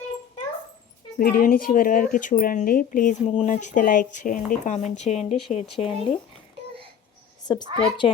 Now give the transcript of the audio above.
వీడియోని చివరి వరకు చూడండి ప్లీజ్. మీకు నచ్చితే లైక్ చేయండి, కామెంట్ చేయండి, షేర్ చేయండి, సబ్స్క్రైబ్ చేయండి.